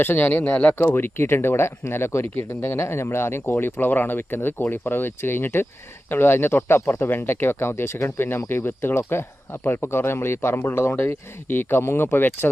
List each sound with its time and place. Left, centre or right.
0.0 s speech: left